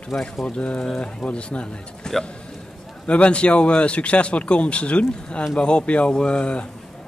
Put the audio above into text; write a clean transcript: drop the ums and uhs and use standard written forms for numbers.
De weg voor de snelheid. Ja. We wensen jou succes voor het komend seizoen en we hopen jou.